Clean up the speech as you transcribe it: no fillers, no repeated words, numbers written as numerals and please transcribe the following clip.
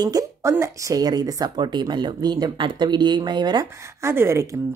എങ്കിൽ ഒന്ന് ഷെയർ ചെയ്ത് സപ്പോർട്ട് ചെയ്യുമല്ലോ. വീണ്ടും അടുത്ത വീഡിയോയുമായി വരാം. അതുവരയ്ക്കും.